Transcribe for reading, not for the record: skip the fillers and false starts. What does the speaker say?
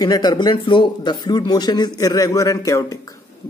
In a turbulent flow, the fluid motion is irregular and chaotic.